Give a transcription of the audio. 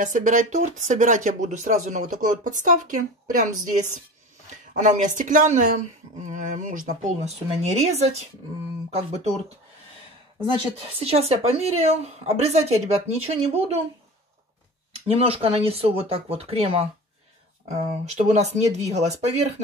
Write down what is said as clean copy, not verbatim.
Собирать торт. Собирать я буду сразу на вот такой вот подставке. Прямо здесь. Она у меня стеклянная. Можно полностью на ней резать, как бы торт. Значит, сейчас я померяю. Обрезать я, ребят, ничего не буду. Немножко нанесу вот так вот крема, чтобы у нас не двигалась поверхность.